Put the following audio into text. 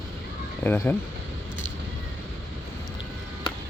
এই দেখেন।